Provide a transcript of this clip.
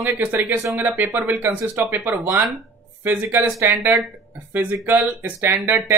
होंगे, किस तरीके से होंगे। The paper will consist of paper 1 physical standard test।